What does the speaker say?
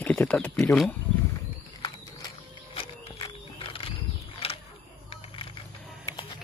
Kita letak tepi dulu.